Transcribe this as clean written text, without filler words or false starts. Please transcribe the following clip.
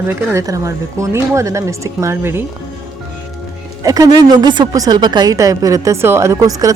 ಮಾಡಬೇಕಾದ್ರೆ ಅದೇ ಥರ ಮಾಡಬೇಕು. ನೀವು ಅದನ್ನು ಮಿಸ್ಟೇಕ್ ಮಾಡಬೇಡಿ, ಯಾಕಂದರೆ ನುಗ್ಗೆ ಸೊಪ್ಪು ಸ್ವಲ್ಪ ಕಹಿ ಟೈಪ್ ಇರುತ್ತೆ. ಸೊ ಅದಕ್ಕೋಸ್ಕರ.